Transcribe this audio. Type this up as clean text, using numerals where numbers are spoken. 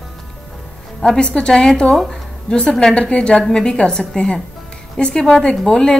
अब इसको चाहें तो जूसर ब्लेंडर के जग में भी कर सकते हैं। इसके बाद एक बोल ले।